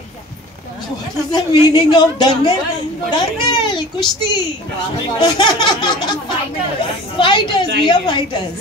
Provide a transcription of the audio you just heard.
What is the meaning of Dangal? Dangal, Kushti. Fighters, we are fighters.